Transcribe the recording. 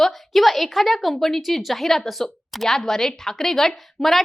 किंवा एखाद्या कंपनीची जाहिरात असो, याद्वारे ठाकरे गट मराठी.